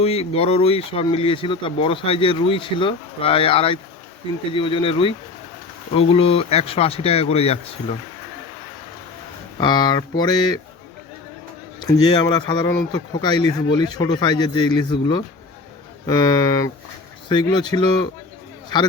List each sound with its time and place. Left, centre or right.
0.0 s speech: left
9.6 s speech: centre
11.8 s speech: centre